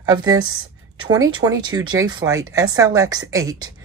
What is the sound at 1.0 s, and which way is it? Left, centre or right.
A woman's voice, centre.